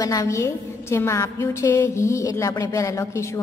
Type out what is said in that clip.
બનાવીએ, જેમાં આપ્યું છે હી, એટલે આપણે પહેલાં લખીશું.